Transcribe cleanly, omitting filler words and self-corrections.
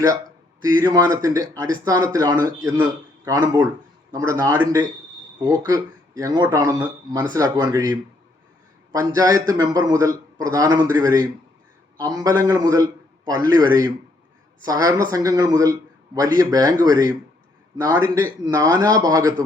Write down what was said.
തീരുമാനത്തിന്റെ അടിസ്ഥാനത്തിലാണ് എന്ന് കാണുമ്പോൾ നമ്മുടെ നാടിന്റെ പോക്ക് എങ്ങോട്ടാണെന്ന് മനസ്സിലാക്കുവാൻ കഴിയും. പഞ്ചായത്ത് മെമ്പർ മുതൽ പ്രധാനമന്ത്രി വരെയും, അമ്പലങ്ങൾ മുതൽ പള്ളി വരെയും, സഹകരണ സംഘങ്ങൾ മുതൽ വലിയ ബാങ്ക് വരെയും നാടിന്റെ നാനാഭാഗത്തും.